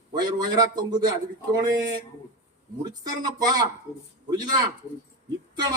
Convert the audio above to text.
Wire ஒயரா தொங்குது, அது விற்கணும். முடிச்சு தரணுப்பா, புரிஞ்சுதா? இத்தனை.